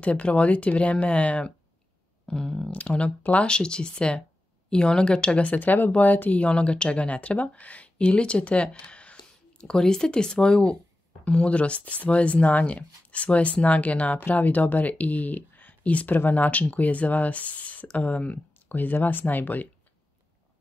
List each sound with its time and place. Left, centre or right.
0.0 s speech: left